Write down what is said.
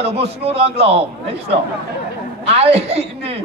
Du musst nur dran glauben, nicht so? Eine.